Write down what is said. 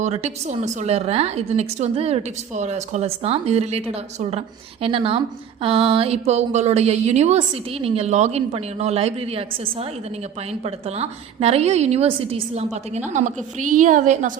ஒரு டிப்ஸ் ஒன்று சொல்லிடுறேன். இது நெக்ஸ்ட் வந்து tips for scholars தான், இது ரிலேட்டடாக சொல்கிறேன். என்னென்னா, இப்போ உங்களுடைய யூனிவர்சிட்டி நீங்கள் லாகின் பண்ணிடணும். லைப்ரரி அக்சஸாக இதை நீங்கள் பயன்படுத்தலாம். நிறைய யூனிவர்சிட்டிஸ்லாம் பார்த்தீங்கன்னா நமக்கு ஃப்ரீயாகவே, நான்.